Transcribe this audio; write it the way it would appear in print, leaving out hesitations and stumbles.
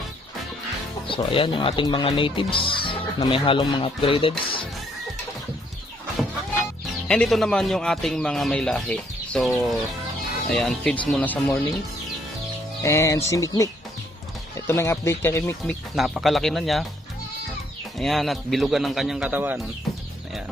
So ayan yung ating mga natives na may halong mga upgradeds. And ito naman yung ating mga may lahi. So ayan, feeds muna sa morning. And si Mikmik. Ito na yung update kay Mikmik. Napakalaki na niya. Ayan, at bilugan ng kanyang katawan. Ayan.